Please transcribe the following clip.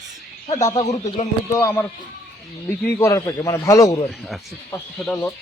হ্যাঁ, দাতা গরু তো এগুলো গরু তো আমার বিক্রি করার প্যাকে মানে ভালো গরু আর কি। আচ্ছা। 500-6টা লট।